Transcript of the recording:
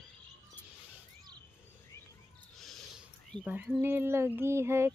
बढ़ने लगी है।